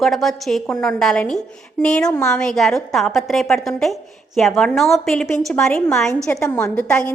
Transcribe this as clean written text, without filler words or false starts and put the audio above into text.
గొడవ చేయకుండా ఉండాలని నేను మామయ్య గారు తాపత్రయపడుతుంటే ఎవరినో పిలిపించి మరీ మా ఆయన చేత మందు.